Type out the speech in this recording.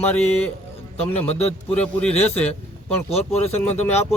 અમારી તમને મદદ પૂરેપૂરી રહેશે, પણ કોર્પોરેશનમાં તમે આપો.